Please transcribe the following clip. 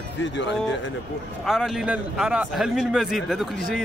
فيديو عندي أنا بوحدي. أرى لينا، أرى هل من مزيد هذوك اللي جايين.